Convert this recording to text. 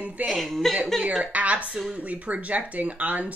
thing that we are absolutely projecting onto.